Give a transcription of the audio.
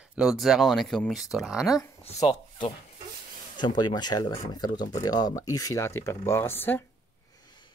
Lo zerone che è un misto lana. Sotto c'è un po' di macello perché mi è caduto un po' di roba. I filati per borse.